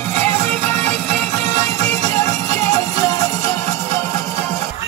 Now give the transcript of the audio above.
Everybody's dancing like they just can't stop.